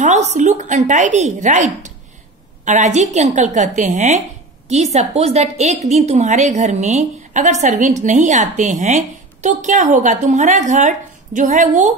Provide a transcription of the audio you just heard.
House look untidy, right? Rajiv के uncle कहते हैं कि सपोज that एक दिन तुम्हारे घर में अगर सर्वेंट नहीं आते हैं तो क्या होगा, तुम्हारा घर जो है वो।